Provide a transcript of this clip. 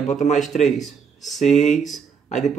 Bota mais 3, 6. Aí depois